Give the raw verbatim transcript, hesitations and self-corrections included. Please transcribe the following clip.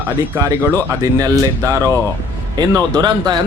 ಅಧಿಕಾರಿಗಳು ಅದಿನ್ನೆಲ್ಲಿದ್ದಾರೋ? ಇನ್ನು ದುರಂತ.